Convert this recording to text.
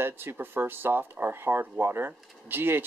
Said to prefer soft or hard water. GH.